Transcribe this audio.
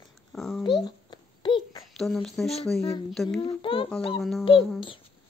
То нам знайшли домівку, але вона.